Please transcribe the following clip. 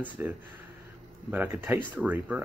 But I could taste the Reaper.